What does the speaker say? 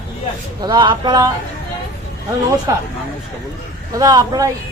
দাদা আপনারা, দাদা নমস্কার। দাদা আপনারা।